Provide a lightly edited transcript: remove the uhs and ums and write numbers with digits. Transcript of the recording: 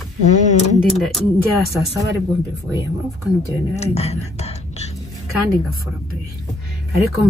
Ndinda ngera saa 7 aribwo mbivuyemo. Urumva ukuntu ibyo bintu biba bingana, kandi ngafura pe, ariko.